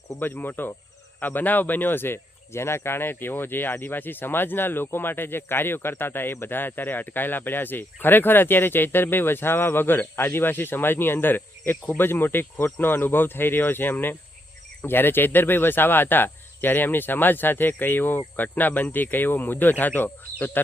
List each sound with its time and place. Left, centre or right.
0.2 s speech: left